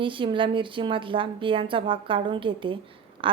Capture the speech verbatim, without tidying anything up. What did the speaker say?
मी शिमला मिरचीमधला बियांचा भाग काढून घेते.